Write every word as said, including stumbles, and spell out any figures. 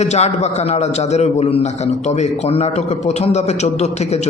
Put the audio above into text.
জাট বা কানাড়া যাদেরই বলুন না কেন। তবে কর্ণাটকে প্রথম ধাপে চোদ্দ থেকে।